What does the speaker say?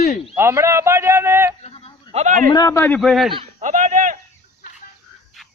હમણાં અબાડ્યા ને. હમણાં બાજી ભાઈ હેડ. અબાડે.